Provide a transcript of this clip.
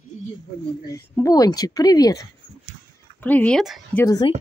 Бончик, привет. Привет, держи.